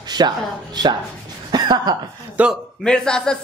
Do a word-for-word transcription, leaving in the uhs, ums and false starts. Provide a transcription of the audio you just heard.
शाह शाह। तो मेरे साथ साथ।